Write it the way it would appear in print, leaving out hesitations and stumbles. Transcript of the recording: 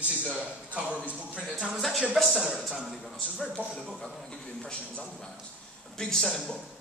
This is the cover of his book printed at the time. It was actually a bestseller at the time, believe it or not. So it was a very popular book. I don't want to give you the impression it was underground. It was a big selling book.